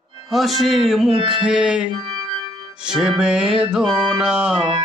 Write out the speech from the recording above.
হাসি মুখে সে বেদনা।